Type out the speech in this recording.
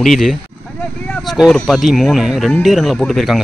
முடியுது. ஸ்கோர் 13, ரெண்டே ரனில் போட்டு போயிருக்காங்க.